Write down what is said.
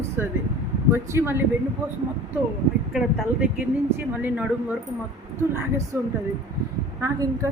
వస్తుంది. వచ్చి మళ్ళీ వెన్నుపూస మొత్తం ఇక్కడ తల దగ్గర నుంచి మళ్ళీ నడుము వరకు మొత్తం లాగేస్తూ ఉంటుంది. నాకు ఇంకా.